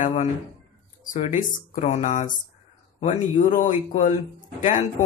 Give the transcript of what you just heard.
So it is kronas. 1 euro equal 10.